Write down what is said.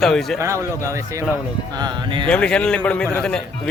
હોય છે. ઘણા વ્લોગ આવે છે. ઘણા vlog. હા, અને એમની ચેનલની પણ મિત્રો છે ને.